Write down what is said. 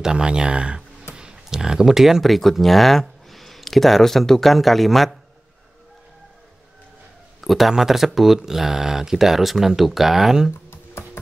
Utamanya. Nah, kemudian berikutnya kita harus tentukan kalimat utama tersebut. Nah, kita harus menentukan.